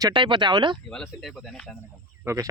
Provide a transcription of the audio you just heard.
Set అయిపోతాయి ఆవులు? ఇవాళ సెట్ అయిపోతాయి సాయంత్రం కల్లా. ఓకే.